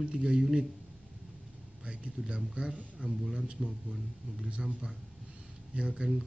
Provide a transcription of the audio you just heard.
3 unit, baik itu damkar, ambulans maupun mobil sampah yang akan